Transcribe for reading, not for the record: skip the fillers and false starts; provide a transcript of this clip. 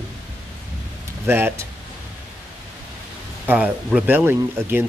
that rebelling against